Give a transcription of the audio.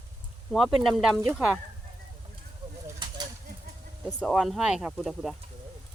หัวเป็นดำๆอยู่ค่ะ แต่สะออนให้ค่ะพุดาพุดา